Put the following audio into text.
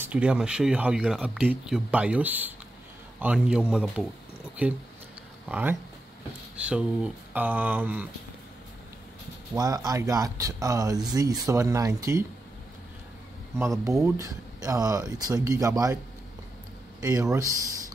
Today I'm gonna show you how you're gonna update your BIOS on your motherboard. Okay, all right. So while I got a Z790 motherboard, it's a Gigabyte Aorus.